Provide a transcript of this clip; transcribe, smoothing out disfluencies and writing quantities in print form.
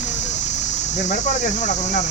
మీరు మెడపాడు చేసిన వాడు అక్కడ ఉన్నారు.